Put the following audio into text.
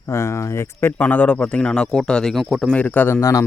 Expect பண்ணதோட பார்த்திங்கன்னா கூட்டம் அதிகம், கூட்டமே இருக்காதுன்னு தான் நம்ம.